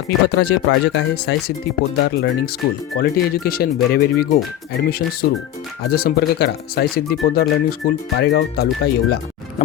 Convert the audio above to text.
बातमीपत्राचे प्रायोजक आहे साई सिद्धी Poddar learning school. Quality education wherever we go. Admission सुरू. आजच संपर्क करा. साई सिद्धी पोद्दार लर्निंग स्कूल, पारेगाव, तालुका येवला.